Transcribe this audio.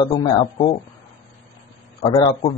दूं मैं आपको, अगर आपको।